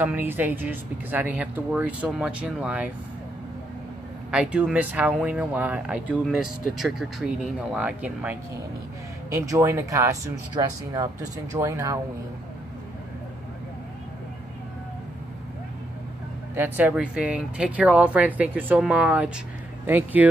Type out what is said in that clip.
Some of these ages because I didn't have to worry so much in life. I do miss Halloween a lot. I do miss the trick-or-treating a lot, getting my candy, enjoying the costumes, dressing up, just enjoying Halloween. That's everything. Take care, all friends. Thank you so much. Thank you.